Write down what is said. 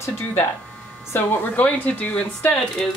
To do that. So what we're going to do instead is